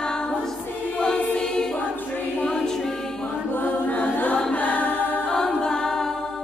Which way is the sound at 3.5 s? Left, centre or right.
Left.